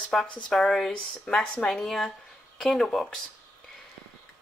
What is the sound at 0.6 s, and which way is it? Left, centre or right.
Speech, centre.